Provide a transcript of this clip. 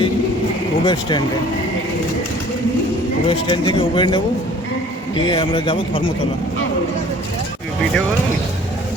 Uber স্ট্যান্ডে, Uber stand থেকে Uber নেব, নিয়ে আমরা যাবো ধর্মতলা। ভিডিও করবো।